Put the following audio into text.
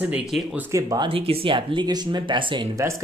देखिए, उसके बाद ही किसी एप्लीकेशन में पैसे इन्वेस्ट।